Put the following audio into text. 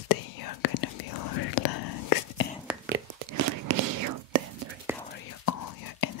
You're gonna feel relaxed and completely like healed and recover all your energy.